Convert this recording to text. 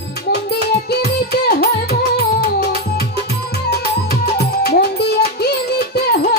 মন দিয়ে কি নিতে হয় মন দিয়ে কি নিতে হয়।